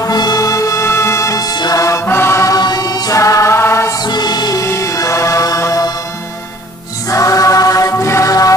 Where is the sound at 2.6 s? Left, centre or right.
Left.